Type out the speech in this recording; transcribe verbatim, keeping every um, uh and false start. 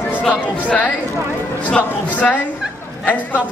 Stap opzij, stap opzij en stap.